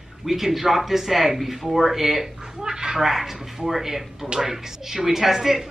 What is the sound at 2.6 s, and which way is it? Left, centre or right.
Speech, right.